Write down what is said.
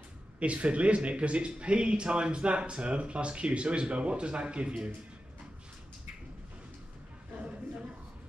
It's fiddly, isn't it? Because it's P times that term plus Q. So Isabel, what does that give you?